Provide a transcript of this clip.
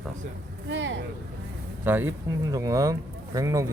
네. 자, 이 품종은 백록.